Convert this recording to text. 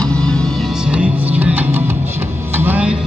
You take strange flight.